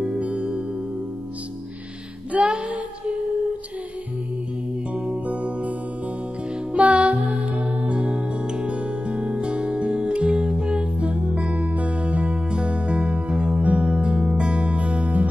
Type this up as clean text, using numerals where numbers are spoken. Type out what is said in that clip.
That you take my breath away.